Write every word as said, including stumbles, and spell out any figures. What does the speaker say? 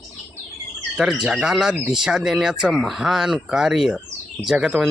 तर जगाला दिशा देण्याचं महान कार्य जगतवंदित.